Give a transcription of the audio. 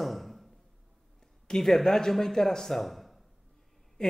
Que em verdade é uma interação.